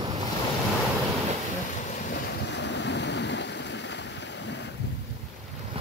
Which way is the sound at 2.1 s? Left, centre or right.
Left.